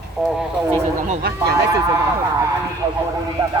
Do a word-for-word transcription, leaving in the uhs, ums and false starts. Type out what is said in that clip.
สี่ศูนย์สองหกปะอยากได้สี่ศูนย์สองหก ธนบุรี.